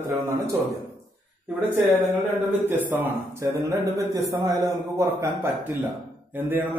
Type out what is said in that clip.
എത്രയെന്നാണ് ചോദ്യം. ഇവിടെ ഛേദങ്ങൾ രണ്ടും വ്യത്യസ്തമാണ്. ഛേദങ്ങൾ രണ്ടും വ്യത്യസ്തമായാലും നമുക്ക് കുറക്കാൻ പറ്റില്ല. എന്ത് ചെയ്യണം?